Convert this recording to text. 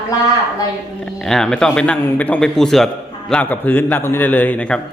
ราบอะไรอย่างนี้ ไม่ต้องไปนั่งไม่ต้องไปปูเสื่อราบกับพื้นราบตรงนี้ได้เลยนะครับ